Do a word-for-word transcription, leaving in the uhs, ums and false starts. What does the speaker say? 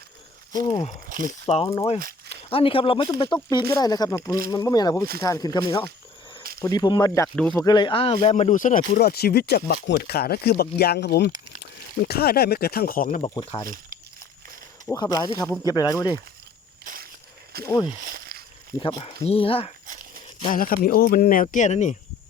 โอ้มีสาวน้อยอันนี้ครับเราไม่จำเป็นต้องปีนก็ได้นะครับมันมันไม่มีอะไรผมขี้คานขึ้นครับนี่เนาะ พอดีผมมาดักดูผมก็เลยอ้าแวะมาดูสักหน่อยผู้รอดชีวิตจากบักหวดขานั่นคือบักยางครับผม มันฆ่าได้ไม่กระทั่งของนะบักหวดขานี่ โอ้ครับหลายที่ครับผมเก็บหลายๆด้วยดิ โอ้ย นี่ครับนี่ละ ได้แล้วครับนี่โอ้มันแนวแก้นะนี่